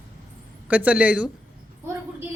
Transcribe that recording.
कधी चालली आई तू? पोरं कुठं गेली?